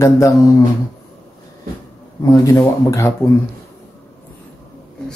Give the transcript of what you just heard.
Magandang mga ginawa maghapon.